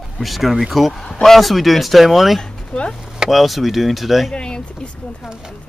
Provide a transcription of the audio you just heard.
Which is going to be cool. What else are we doing today, Marnie? What? What else are we doing today? We're going into Eastbourne Town Centre.